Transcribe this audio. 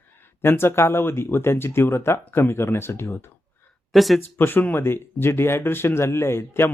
त्यांचा कालावधी व त्यांची तीव्रता कमी करण्यासाठी होतो. तसेच पशूंमध्ये जे डिहायड्रेशन झालेले आहे त्या.